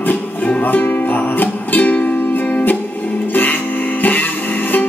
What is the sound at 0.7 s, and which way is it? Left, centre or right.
Music, left.